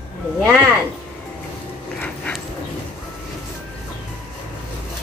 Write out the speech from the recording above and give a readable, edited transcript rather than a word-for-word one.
Ayan.